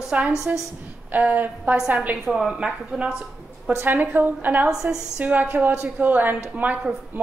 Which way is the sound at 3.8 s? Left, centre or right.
Right.